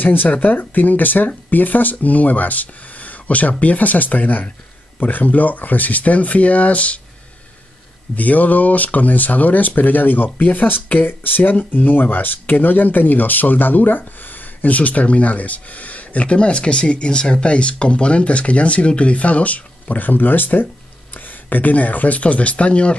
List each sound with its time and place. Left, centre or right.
0.0 s speech: left
8.2 s speech: left